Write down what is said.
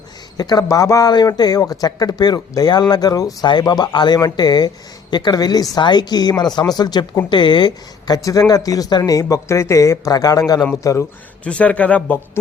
ఇక్కడ బాబా ఆలయం అంటే ఒక చక్కటి పేరు, దయాల్ నగర్ సాయిబాబా ఆలయం అంటే ఇక్కడ వెళ్ళి సాయికి మన సమస్యలు చెప్పుకుంటే ఖచ్చితంగా తీరుస్తారని భక్తులైతే ప్రగాఢంగా నమ్ముతారు. చూశారు కదా, భక్తులు.